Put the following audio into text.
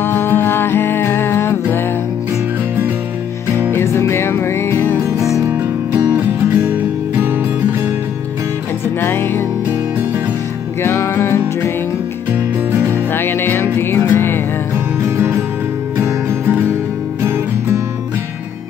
I have left is the memories. And tonight, I'm gonna drink like an empty man.